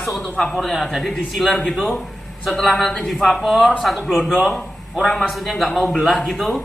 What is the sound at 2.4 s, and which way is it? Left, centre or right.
A man's voice, centre.